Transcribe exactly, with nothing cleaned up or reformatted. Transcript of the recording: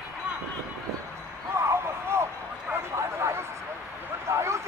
عمر فوق، اطلع اطلع يوسف، اطلع يوسف.